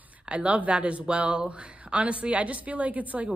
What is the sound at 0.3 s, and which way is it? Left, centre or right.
A woman's voice, right.